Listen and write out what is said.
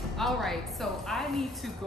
All right, so I need to go.